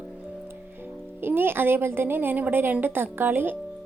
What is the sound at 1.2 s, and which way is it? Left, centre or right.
A woman's voice, right.